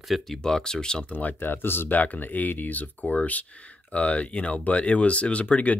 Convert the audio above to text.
50 bucks or something like that. This is back in the 80s, of course, you know, but it was a pretty good